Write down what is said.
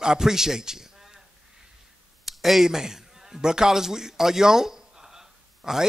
I appreciate you. Amen. Brother Collins, are you on? All right.